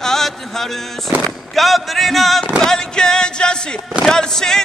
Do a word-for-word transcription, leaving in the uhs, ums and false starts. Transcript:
Ədhərüz. Qəbrin əvvəl gecəsi gəlsin.